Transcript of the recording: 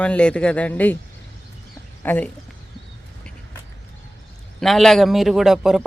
లేదు కదండి. అది నాలాగా మీరు కూడా పొరపాటు.